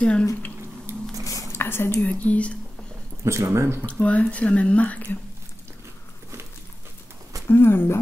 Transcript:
Ah, celle du Huggies. Mais c'est la même, je crois. Ouais, c'est la même marque. J'aime bien.